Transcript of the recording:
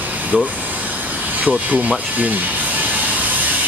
Don't throw too much in.